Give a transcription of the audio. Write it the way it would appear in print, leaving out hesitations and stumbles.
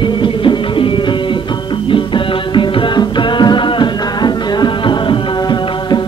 Nisa-nisa.